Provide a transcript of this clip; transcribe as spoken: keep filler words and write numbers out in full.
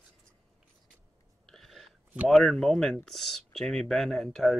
Modern Moments, Jamie Benn and Tyler.